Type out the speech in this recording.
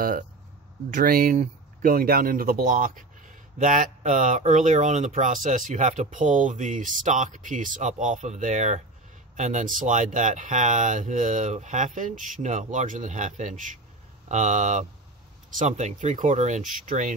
Drain going down into the block. That earlier on in the process, you have to pull the stock piece up off of there and then slide that half inch? No, larger than half inch. Something, 3/4 inch drain.